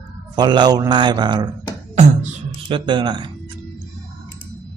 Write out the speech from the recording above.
Follow, like và Twitter lại.